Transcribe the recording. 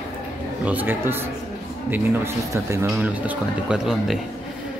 Los guetos de 1939 a 1944, donde